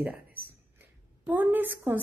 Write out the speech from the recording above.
Pones